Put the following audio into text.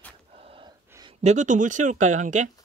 내 것도 물 채울까요, 한 개?